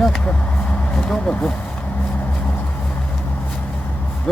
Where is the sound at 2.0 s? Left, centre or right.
Left.